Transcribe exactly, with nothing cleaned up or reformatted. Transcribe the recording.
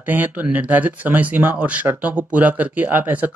हैं तो निर्धारित समय सीमा और शर्तों को पूरा करके आप ऐसा।